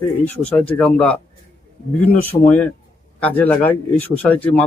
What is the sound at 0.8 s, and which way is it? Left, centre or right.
Speech, centre.